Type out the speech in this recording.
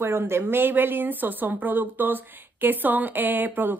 Fueron de Maybelline, son productos que son productos.